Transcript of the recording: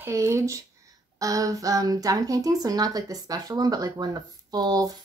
Page of diamond painting, so not like the special one, but like when the full